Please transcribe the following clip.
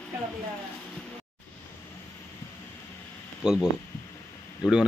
போதும் போதும். எப்படி?